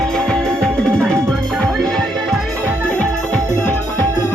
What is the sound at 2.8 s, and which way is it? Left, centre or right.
Music, centre.